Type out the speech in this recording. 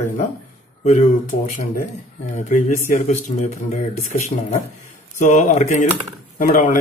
പറയുന്ന ഒരു പോർഷന്റെ previous year question പേപ്പറിന്റെ ഡിസ്കഷനാണ്. സോ ആർക്കെങ്കിലും നമ്മുടെ ഓൺലൈൻ